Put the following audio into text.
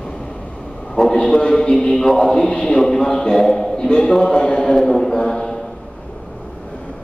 本日の駅近隣の厚木市におきまして、イベントが開催されております。